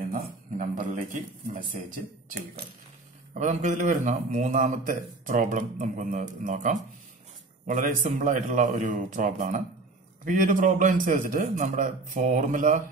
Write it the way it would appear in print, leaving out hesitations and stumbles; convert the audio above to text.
എന്ന നമ്പറിലേക്ക് മെസ്സേജ് ചെയ്യുക. അപ്പോൾ നമുക്കിതിൽ വരുന്ന മൂന്നാമത്തെ പ്രോബ്ലം നമുക്കൊന്ന് നോക്കാം. വളരെ സിമ്പിളായിട്ടുള്ള ഒരു പ്രോബ്ലമാണ്. അപ്പോൾ ഈ ഒരു പ്രോബ്ലം അനുസരിച്ചിട്ട് നമ്മുടെ ഫോർമുല